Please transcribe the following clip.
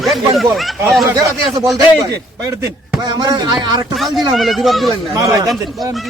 দেখবেন বল। হ্যাঁ, দেখাতে আছে বল। দেখবেন। এই যে ভাই, এটা দিন। ভাই, আমার আরেকটা চাল দিলাম বলে দিবাক দিলেন না। না ভাই, দেন দেন।